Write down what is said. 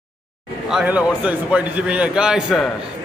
Hi, hello, what's up? It's your boy DJ here, guys.